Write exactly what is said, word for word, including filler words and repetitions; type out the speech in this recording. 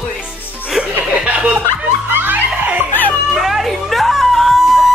Holy shit. Maddie, no!